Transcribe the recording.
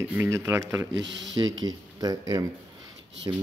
Мини-трактор Исеки ТМ.